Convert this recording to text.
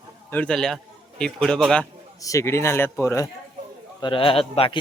एवढी चालल्या. ही पुढं बघा, शेगडी नाल्यात पोरं. परत बाकी.